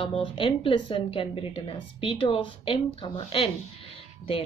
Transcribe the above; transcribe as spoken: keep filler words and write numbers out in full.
Gamma of n plus n can be written as beta of m comma n.